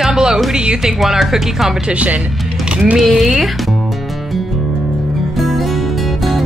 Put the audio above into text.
Down below, who do you think won our cookie competition? Me?